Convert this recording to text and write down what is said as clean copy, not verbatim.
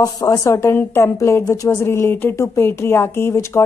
Of a certain template which was related to patriarchy, which got